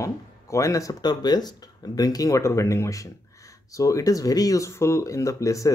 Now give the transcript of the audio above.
Coin acceptor based drinking water vending machine. So it is very useful in the places.